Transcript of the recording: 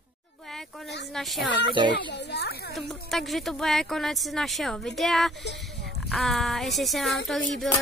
To bude konec našeho videa. Takže to bude konec našeho videa. A jestli se vám to líbilo,